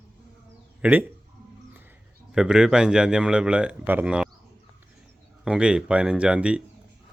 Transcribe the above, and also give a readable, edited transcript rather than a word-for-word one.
എടി, ഫെബ്രുവരി 15-ാം തീയതി നമ്മളിവിടെ പിറന്നാൾ. നമുക്കേ 15-ാം തീയതി.